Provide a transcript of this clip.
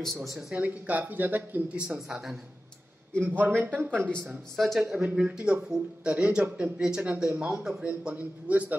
Resources, यानी कि काफी ज्यादा कीमती संसाधन है। Environmental conditions such as availability of food, the range of temperature and the amount of rainfall influence the